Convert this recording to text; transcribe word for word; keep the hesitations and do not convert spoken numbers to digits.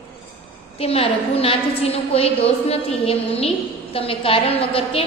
તેમાં રઘુનાથજીનો કોઈ દોષ નથી. હે મુનિ, તમે કારણ વગર કેમ